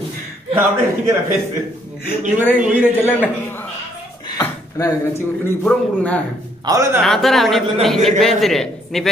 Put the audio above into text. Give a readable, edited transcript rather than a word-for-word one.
நான் அப்படியே நிக்கிறேன், பேசு. இவரே உயிரை செல்ல. அண்ணா, நீங்க புறம் கொடுங்கண்ணா. அவ்வளவுதான். நான் தரேன், நீ பேசுரு, நீ.